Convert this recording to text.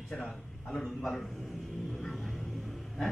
అల్లుడు అల్లుడు.